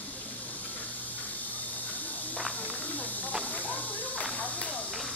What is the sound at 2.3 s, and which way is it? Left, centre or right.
Walk, left.